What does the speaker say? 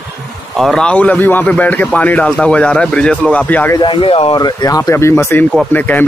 और राहुल अभी वहाँ पे बैठ के पानी डालता हुआ जा रहा है। ब्रिजेश लोग अभी आगे जाएंगे और यहाँ पे अभी मशीन को अपने कैंप।